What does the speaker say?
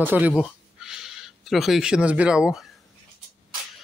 Tory, bo trochę ich się nazbierało.